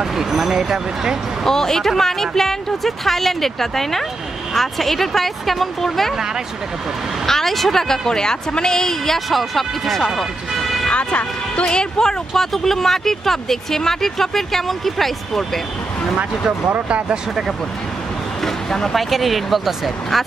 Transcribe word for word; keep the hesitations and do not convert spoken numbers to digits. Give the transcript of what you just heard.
মানে এটা ভিতরে। ও, এটা মানি প্ল্যান্ট হচ্ছে থাইল্যান্ডেরটা, তাই না? আচ্ছা, এটার প্রাইস কেমন পড়বে? আড়াইশো টাকা পড়বে। আড়াইশো টাকা করে। আচ্ছা, মানে এই ইয়া সহ সবকিছু সহ। আচ্ছা, তো এরপর কতগুলো মাটির টব দেখছি, এই মাটির টবের কেমন কি প্রাইস পড়বে? মাটির টব বড়টা দেড়শো টাকা পড়বে, আমরা পাইকারি রেট বলতেছে। আচ্ছা।